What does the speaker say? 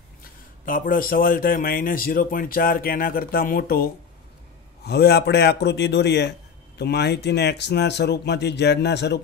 તો આપણો સવાલ થાય -0.4 કે એના કરતાં મોટો. હવે આપણે આકૃતિ દોરીએ તો માહિતીને એક્સના સ્વરૂપમાંથી ઝેડના સ્વરૂપ.